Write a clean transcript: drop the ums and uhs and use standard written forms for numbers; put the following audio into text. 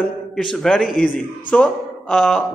It's very easy. So.